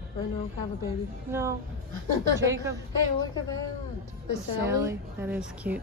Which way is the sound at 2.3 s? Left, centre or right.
Centre.